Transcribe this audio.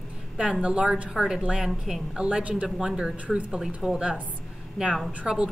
Then the large-hearted Land King, a legend of wonder, truthfully told us. Now, troubled.